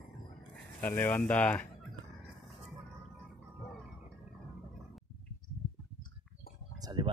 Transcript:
Sale, banda. Sale.